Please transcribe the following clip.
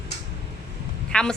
ทำ